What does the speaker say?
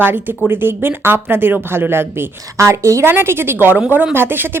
বাড়িতে করে দেখবেন, আপনাদেরও ভালো লাগবে। আর এই রান্নাটি যদি গরম গরম ভাতের সাথে